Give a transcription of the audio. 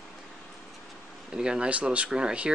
And you got a nice little screen right here.